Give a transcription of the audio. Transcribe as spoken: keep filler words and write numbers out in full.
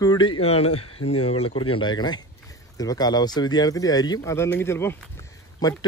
കൂടി ആണ് വെള്ളക്കുറിഞ്ഞി ഉണ്ടായേക്കണേ. ചിലപ്പോൾ കാലാവസ്ഥ വ്യതിയാനത്തിന്റെ ആയിരിക്കും, അതല്ലെങ്കിൽ ചിലപ്പോൾ മറ്റ്.